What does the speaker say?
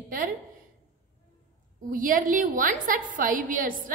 Yearly once at 5 years.